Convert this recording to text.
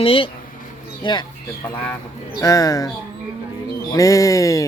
นี้ เนี่ย เป็นปลาร้าครับ นี่